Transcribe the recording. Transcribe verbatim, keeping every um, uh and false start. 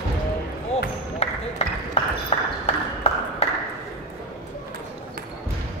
Oh.